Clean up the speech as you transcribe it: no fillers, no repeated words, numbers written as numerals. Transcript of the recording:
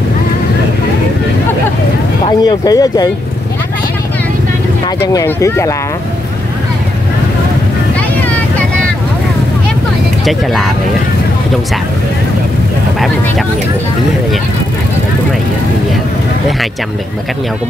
Bao nhiêu ký hả chị? 200.000 ký chà là. Trái chà là này ở trong sạp họ bán 100.000 một ký thôi nha. Ở chỗ này thì tới 200 được mà cách nhau có.